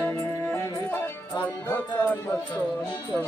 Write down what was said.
अन्धकारमा।